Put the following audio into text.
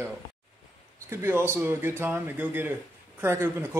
This could be also a good time to go get a crack open a cold.